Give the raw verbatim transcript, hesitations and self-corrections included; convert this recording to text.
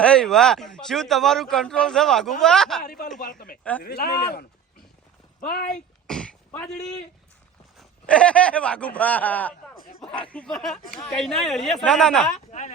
હે વાહ, શું તમારું કંટ્રોલ છે વાઘુબા! હરીપાલ ઉભા રહો તમે. લાલ, વ્હાઈટ, વાદળી. એ વાઘુબા. કઈ ના હળીએ. ના, ના, ના.